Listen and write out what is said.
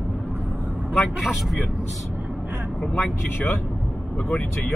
Lancastrians from Lancashire. We're going into